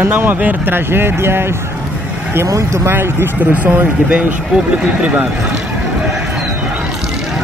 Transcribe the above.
Não haver tragédias e muito mais destruições de bens públicos e privados.